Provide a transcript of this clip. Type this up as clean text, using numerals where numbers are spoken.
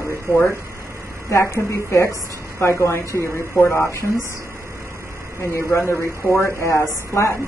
Report. That can be fixed by going to your report options, and you run the report as flat.